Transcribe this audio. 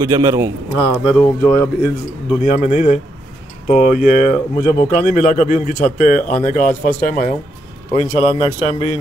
गुजर मरहूम। हाँ, मरहूम जो है अब इस दुनिया में नहीं रहे, तो ये मुझे मौका नहीं मिला कभी उनकी छत पे आने का, आज फर्स्ट टाइम आया हूँ। तो इंशाल्लाह नेक्स्ट टाइम भी।